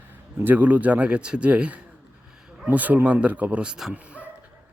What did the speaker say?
যেগুলো জানা গেছে যে মুসলমানদের কবরস্থান।